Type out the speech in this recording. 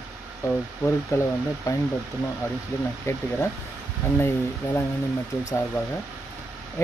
பொருட்களை வந்து பயன்படுத்தணும் அப்படின்னு சொல்லி நான் கேட்டுக்கிறேன் அன்னை வேளாங்கண்ணி மத்தியம் சார்பாக.